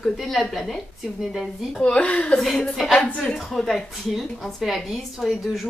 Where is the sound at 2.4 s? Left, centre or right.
Centre.